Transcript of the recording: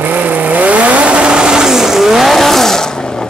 (no speech)